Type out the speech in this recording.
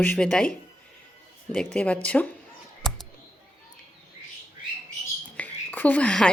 বসবে তাই দেখতে পাচ্ছ। খুব হাই।